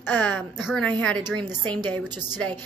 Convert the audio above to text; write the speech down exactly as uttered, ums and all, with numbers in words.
Um, her and I had a dream the same day, which was today.